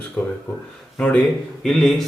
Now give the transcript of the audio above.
ಉಪಯೋಗಿಸ್ಕೋಬೇಕು. ನೋಡಿ ಇಲ್ಲಿ.